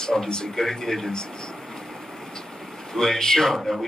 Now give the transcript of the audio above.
Of the security agencies to ensure that we